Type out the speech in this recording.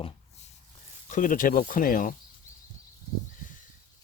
크기도 제법 크네요.